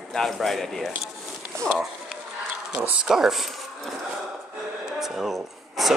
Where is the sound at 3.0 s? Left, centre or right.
Centre.